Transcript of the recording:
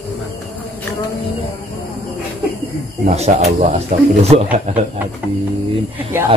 Masya Allah, astagfirullahaladzim. Ya.